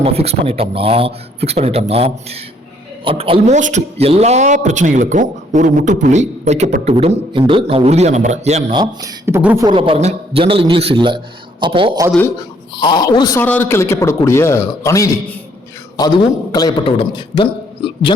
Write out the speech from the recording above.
நம்ம ஃபிக்ஸ் பண்ணிட்டோம்னா ஆல்மோஸ்ட் எல்லா பிரச்சனைகளுக்கும் ஒரு முற்றுப்புள்ளி வைக்கப்பட்டு விடும் என்று நான் உறுதியாக நம்புறேன். ஏன்னா இப்போ குரூப் 4ல பாருங்க, ஜெனரல் இங்கிலீஷ் இல்லை. அப்போ அது ஒரு சாராருக்கு இழைக்கப்படக்கூடிய அநீதி, அதுவும் களையப்பட்டுவிடும். தென்.